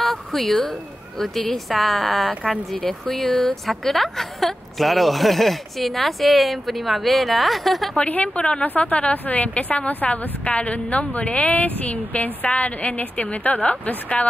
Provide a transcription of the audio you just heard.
冬 utiliza kanji de fuyu sakura. Claro. Si nace en primavera. Por ejemplo, nosotros empezamos a buscar un nombre sin pensar en este método. Buscaba.